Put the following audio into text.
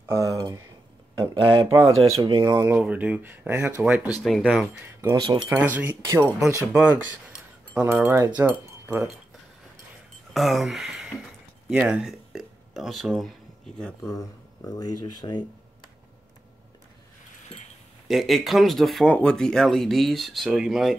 I apologize for being long overdue. I have to wipe this thing down. Going so fast, we kill a bunch of bugs on our rides up. But yeah. Also, you got the laser sight. It comes default with the LEDs, so you might.